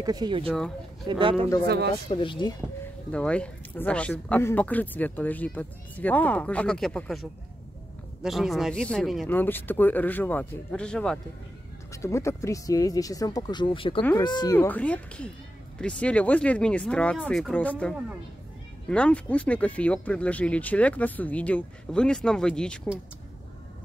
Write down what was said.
Кофеечек. Да. А ну, давай, Ребята, за вас. Наташ, подожди. Давай. За вас. А покажи цвет, подожди. Цвет покажи. А как я покажу? Даже не знаю, видно или нет. Но он обычно такой рыжеватый. Рыжеватый. Так что мы так присели здесь. Сейчас я вам покажу вообще, как красиво. Крепкий. Присели возле администрации просто. Нам вкусный кофеек предложили. Человек нас увидел, вынес нам водичку.